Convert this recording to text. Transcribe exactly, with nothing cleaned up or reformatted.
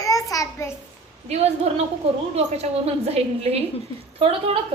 दिवसभर नको करू, डोक्याच्या वरून जाईल लई. थोडं थोडं.